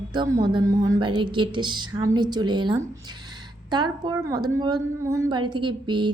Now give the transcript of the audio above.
একদম মদনমোহন বাড়ির গেটের সামনে চলে এলাম। তারপর মদনমোহন বাড়ি থেকে।